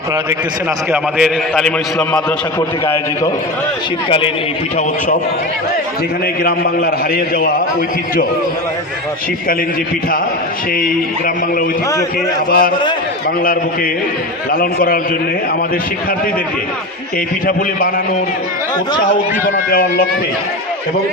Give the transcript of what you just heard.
আপনারা দেখতেছেন আজকে আমাদের তালিমুল ইসলাম মাদ্রাসা কর্তৃক আয়োজিত শীতকালীন এই পিঠা উৎসব, যেখানে গ্রাম বাংলার হারিয়ে যাওয়া ঐতিহ্য, শীতকালীন যে পিঠা, সেই গ্রাম বাংলার ঐতিহ্যকে আবার বাংলার বুকে লালন করার জন্যে আমাদের শিক্ষার্থীদেরকে এই পিঠাপুলি বানানোর উৎসাহ উদ্দীপনা দেওয়ার লক্ষ্যে এবং।